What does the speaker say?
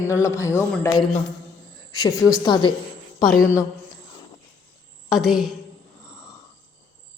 എന്നുള്ള ഭയവുമുണ്ടായിരുന്നു. ഷെഫി ഉസ്താദ് പറയുന്നു, അതെ.